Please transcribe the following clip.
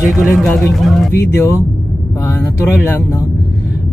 Enjoy ko lang gagawin kong video, natural lang, no.